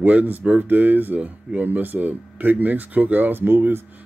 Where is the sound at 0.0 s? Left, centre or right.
Right.